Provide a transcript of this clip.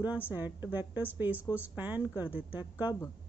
Set vector space को span कर देता है। कब?